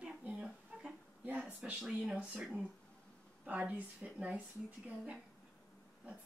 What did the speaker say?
You know? Okay. Yeah, especially, you know, certain bodies fit nicely together. Yeah. That's